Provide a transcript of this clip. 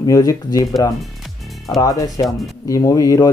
Music Ghibran. Radhe Shyam ఈ movie ఈరోజు.